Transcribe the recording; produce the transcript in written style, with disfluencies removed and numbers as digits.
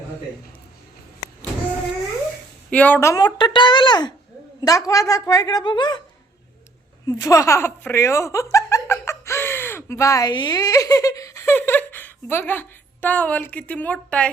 एवढं मोठं टावेल आहे. दाखवा दाखवा इकडे बघू. बापरे हो बाई, बघा टावल किती मोठा आहे.